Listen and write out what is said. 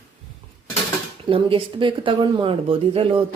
ನಮ್ಗೆ ಎಷ್ಟು ಬೇಕು ತಗೊಂಡು ಮಾಡ್ಬೋದು. ಇದರಲ್ಲಿ.